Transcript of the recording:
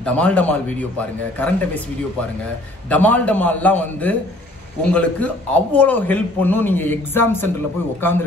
டமால் டமால் வீடியோ பாருங்க, current affairs video பாருங்க. டமால் டமால்லாம் வந்து உங்களுக்கு அவ்வளோ ஹெல்ப் பண்ணும். நீங்கள் எக்ஸாம் சென்டரில் போய் உட்காந்து.